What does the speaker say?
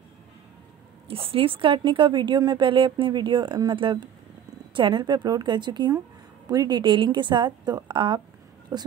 Sleeves काटने का video मैं पहले अपने वीडियो मतलब चैनल पे अपलोड कर चुकी हूँ पूरी डिटेलिंग के साथ, तो आप उस।